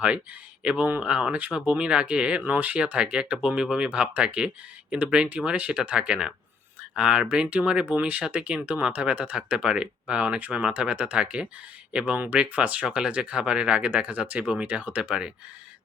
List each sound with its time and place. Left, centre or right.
0.6 s speech: right
1.3 s speech: right
2.4 s speech: right
7.9 s speech: right